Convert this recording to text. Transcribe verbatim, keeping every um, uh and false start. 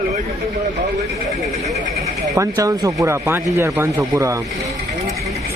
પંચાવનસો પૂરા, પાંચ હજાર પાંચસો પૂરા.